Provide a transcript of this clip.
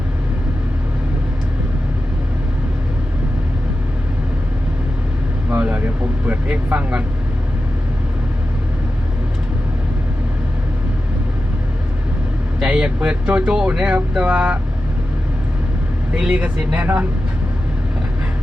มาแล้วเดี๋ยวผมเปิดเพลงฟังก่อน ใจอยากเปิดโจโจ้เนี่ยครับ แต่ว่า ตีลิขสิทธิ์แน่นอน